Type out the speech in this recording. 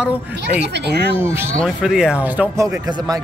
8. Ooh, she's going for the owl. Just don't poke it because it might